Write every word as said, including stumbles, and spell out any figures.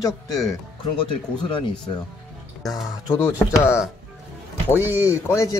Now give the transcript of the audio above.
흔적들, 그런 것들이 고스란히 있어요. 야, 저도 진짜 거의 꺼내지.